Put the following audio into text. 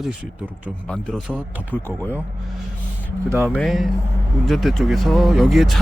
수 있도록 좀 만들어서 덮을 거고요. 그 다음에 운전대 쪽에서 여기에 차